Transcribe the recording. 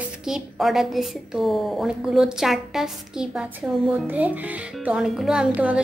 Skip order দিয়েছি, তো অনেকগুলো 4টা স্কিপ আছে ওর মধ্যে, তো অনেকগুলো আমি তোমাদের।